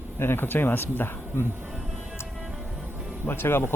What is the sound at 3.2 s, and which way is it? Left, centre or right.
Speech, left.